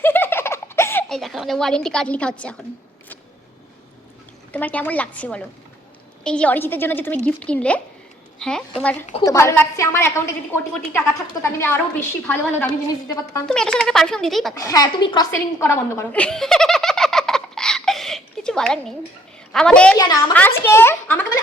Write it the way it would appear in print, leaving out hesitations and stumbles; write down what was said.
এই দেখো, আমাদের ওয়ারেন্টি কার্ড লেখা হচ্ছে এখন। তোমার কেমন লাগছে বলো? এই যে অরিজিতের জন্য যে তুমি গিফট কিনলে, হ্যাঁ, তোমার খুব ভালো লাগছে। আমার অ্যাকাউন্টে যদি কোটি কোটি টাকা থাকতো, তাহলে আমি আরো বেশি ভালো ভালো দামি জিনিস দিতে পারতাম। তুমি এটার সাথে একটা পারফিউম দিতেই পারতে। হ্যাঁ, তুমি ক্রস সেলিং করা বন্ধ করো। কিছু বলার নেই আমাদের। খুব শিয়ানা, আমাকে আজকে আমাকে বলে।